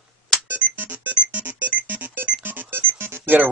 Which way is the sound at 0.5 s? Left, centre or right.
Right.